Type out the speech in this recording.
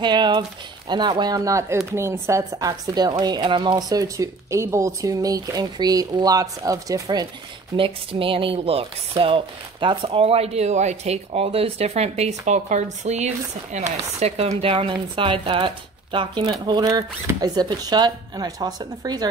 Have, and that way I'm not opening sets accidentally, and I'm also able to make and create lots of different mixed mani looks. So that's all I do. I take all those different baseball card sleeves and I stick them down inside that document holder. I zip it shut and I toss it in the freezer.